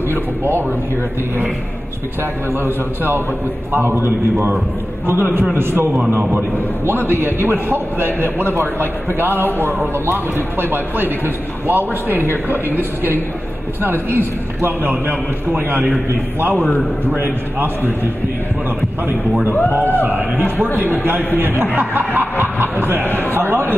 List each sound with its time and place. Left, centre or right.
0.1 s speech: right
2.6 s a man's voice: right
19.8 s speech: left
20.1 s a man's voice: right
20.6 s a man's voice: left
20.9 s a man's voice: right
21.7 s snicker: right
22.4 s a sound: right
23.3 s a man's voice: right